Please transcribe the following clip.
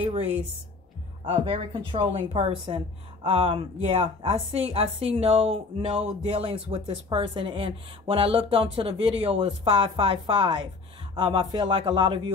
Aries, a very controlling person. Yeah, I see no dealings with this person. And when I looked onto the video, it was 555. I feel like a lot of you